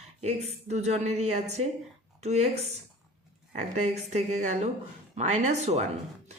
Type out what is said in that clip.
X দুজনেরই আছে, two x, একটা এক্স থেকে গেল, মাইনাস ওয়ান।